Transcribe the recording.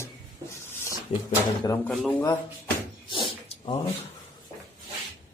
एक पैकेट गर्म कर लूँगा और।